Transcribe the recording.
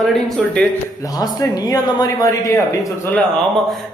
மலடின்னு சொல்லிட்டு லாஸ்ட்ல நீ அந்த மாதிரி மாறிட்டே அப்படின்னு சொல்லிட்டு சொல்ல, ஆமா.